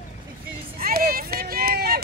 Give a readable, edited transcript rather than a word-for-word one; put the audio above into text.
Allez, c'est bien.